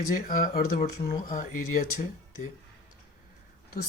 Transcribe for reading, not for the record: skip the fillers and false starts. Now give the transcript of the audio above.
જે આ અર્ધવર્તુળનો આ એરિયા છે તે. તો.